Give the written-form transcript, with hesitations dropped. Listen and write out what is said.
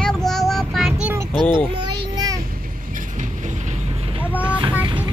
Bawa patin itu. Oh. Bawa patin.